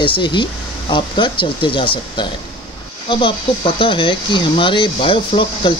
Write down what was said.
ऐसे ही आपका चलते जा सकता है। अब आपको पता है कि हमारे बायोफ्लॉक